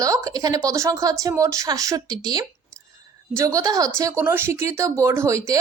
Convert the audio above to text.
এখানে পদসংখ্যা হচ্ছে মোট 67টি। যোগ্যতা হচ্ছে কোনো স্বীকৃত বোর্ড হইতে।